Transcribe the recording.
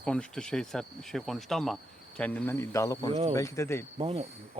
Konuştu, şey sert şey konuştu ama kendinden iddialı konuştu. Yok. Belki de değil. Bana.